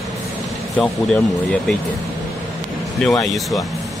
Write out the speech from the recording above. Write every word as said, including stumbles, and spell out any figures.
将蝴蝶母也背紧，另外一侧。